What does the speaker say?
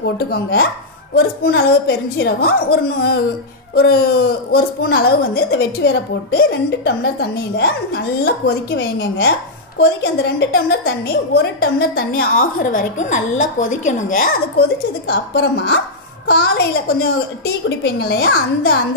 போட்டுக்கோங்க. ஒரு ஸ்பூன் அளவு பெருஞ்சீரகம், ஒரு ஸ்பூன் அளவு வந்து இந்த வெற்றி வேரை போட்டு 2 டம்ளர் தண்ணியில் நல்லா கொதிக்க வைங்கங்க. கொதிக்க அந்த 2 டம்ளர் தண்ணி 1 டம்ளர் தண்ணி ஆகிற வரைக்கும் நல்லா கொதிக்கணுங்க. அது கொதிச்சதுக்கு அப்புறமா காலையில் கொஞ்சம் டீ குடிப்பீங்க இல்லையா, அந்த அந்த